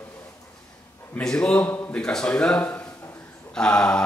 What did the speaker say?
Me llevó de casualidad a